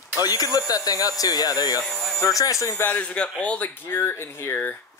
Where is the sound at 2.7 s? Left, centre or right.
Left.